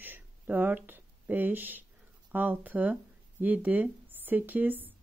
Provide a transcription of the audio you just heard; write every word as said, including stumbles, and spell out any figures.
dört, beş, altı, yedi, sekiz,